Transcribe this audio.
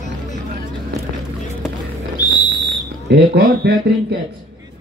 एक और बेहतरीन कैच।